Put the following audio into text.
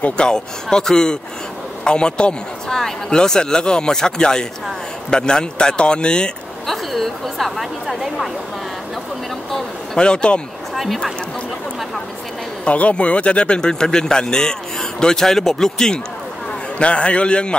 เก่าๆก็คือ เอามาต้ม ใช่ แล้วเสร็จแล้วก็มาชักใย แบบนั้นแต่ตอนนี้ ก็คือคุณสามารถที่จะได้ไหมออกมาแล้วคุณไม่ต้องต้ม ไม่ต้องต้ม ใช่ไม่ผ่านการต้มแล้วคุณมาทำเป็นเส้นได้เลย อ๋อก็เหมือนว่าจะได้เป็นแผ่นนี้โดยใช้ระบบลูกกิ้ง นะให้เขาเลี้ยงไหม